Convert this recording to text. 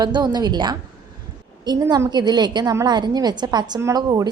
നിർബന്ധമൊന്നുമില്ല. ഇനി നമുക്കിതിലേക്ക് നമ്മൾ അരിഞ്ഞു വെച്ച പച്ചമുളക് കൂടി